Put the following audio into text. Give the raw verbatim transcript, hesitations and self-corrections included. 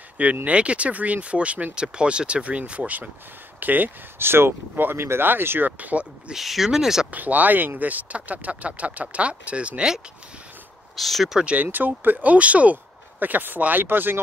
Your negative reinforcement to positive reinforcement. Okay, so what I mean by that is you're the human is applying this tap, tap, tap, tap, tap, tap, tap to his neck. Super gentle, but also like a fly buzzing.